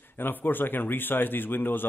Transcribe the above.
And of course I can resize these windows.